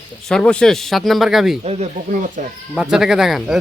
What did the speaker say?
সর্বশেষ 7 নাম্বার গাভী। এই যে বকনা বাচ্চা। বাচ্চাটাকে দেখান।